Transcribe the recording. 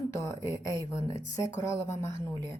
То Avon – це коралова магнолія.